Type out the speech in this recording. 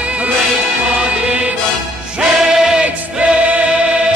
Hooray for the able Shakespeare!